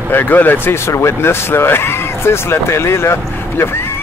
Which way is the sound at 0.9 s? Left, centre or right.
Left.